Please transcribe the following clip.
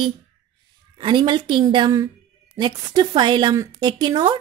Animal kingdom. Next phylum.